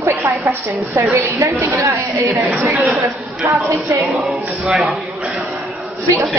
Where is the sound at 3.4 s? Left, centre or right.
Right.